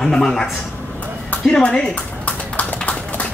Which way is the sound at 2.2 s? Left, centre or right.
Left.